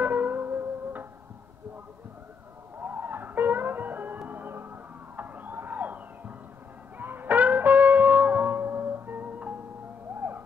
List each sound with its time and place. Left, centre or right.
0.0 s music: right
2.8 s music: right